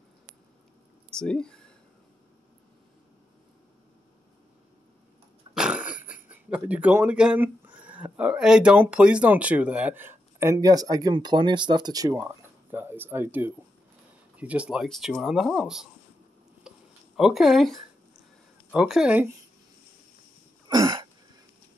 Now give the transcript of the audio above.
See? Are you going again? Hey, please don't chew that. And yes, I give him plenty of stuff to chew on, guys. I do. He just likes chewing on the house. Okay. Okay.